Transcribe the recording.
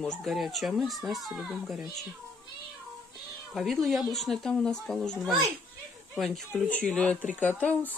Может, горячее, а мы с Настей любим горячее. Повидло яблочное там у нас положено. Ваньке включили три кота, он.